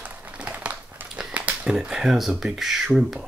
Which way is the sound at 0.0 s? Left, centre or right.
Right.